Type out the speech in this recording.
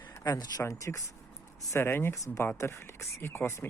Enchantix, Serenix, Butterflix і Cosmic.